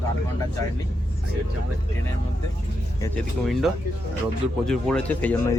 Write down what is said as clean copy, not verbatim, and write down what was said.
8 ঘন্টার জার্নি। আর এই হচ্ছে আমাদের ট্রেনের মধ্যে, এই হচ্ছে এদিকে উইন্ডো। রোদ্দুর প্রচুর পড়েছে, সেই জন্য।